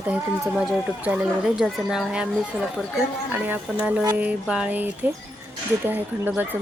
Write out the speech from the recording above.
आहे तुमचं माझ्या यूट्यूब चॅनलमध्ये, ज्याचं नाव आहे आम्ही सोलापूरकर. आणि आपण आलो आहे बाळे येथे, जिथे आहे खंडोबाचं.